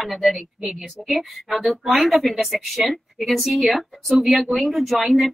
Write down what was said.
another radius. Okay, now the point of intersection, you can see here. So we are going to join that.